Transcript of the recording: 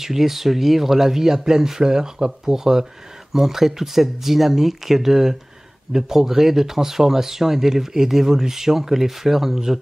Ce livre, La vie à pleine fleur, quoi, pour montrer toute cette dynamique de progrès, de transformation et d'évolution que les fleurs nous